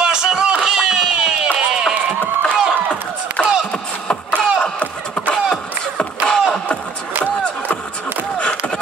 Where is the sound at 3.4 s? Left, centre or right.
Left.